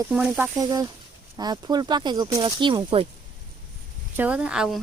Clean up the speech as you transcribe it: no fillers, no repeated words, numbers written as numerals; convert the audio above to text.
એક મણી પાકે ગયો, ફૂલ પાકે ગયું, પેલા કીવું કોઈ. જોવો તો આવું.